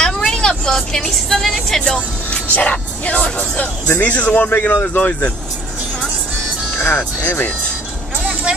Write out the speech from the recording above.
I'm reading a book. Denise is on the Nintendo. Shut up. You're the one who's Denise is the one making all this noise then. God damn it. No one play.